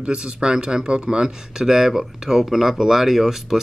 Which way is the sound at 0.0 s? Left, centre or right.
Centre.